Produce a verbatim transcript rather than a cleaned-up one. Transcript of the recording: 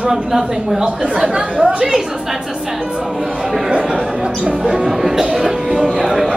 Drunk, nothing will. Jesus, that's a sad song.